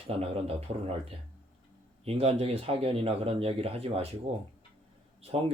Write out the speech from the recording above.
나 그런다고 토론할 때. 인간적인 사견이나 그런 얘기를 하지 마시고.